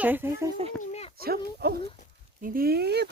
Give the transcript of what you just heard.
ใส่ใส่ใส่ใส่ ชบโอ้ นี่เด้